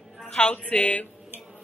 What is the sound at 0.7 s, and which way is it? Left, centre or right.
Speech, left.